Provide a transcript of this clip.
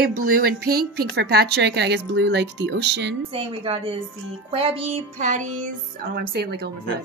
Blue and pink. Pink for Patrick, and I guess blue like the ocean. Saying we got is the Krabby Patties. I don't know why I'm saying it like Elmer Fudd.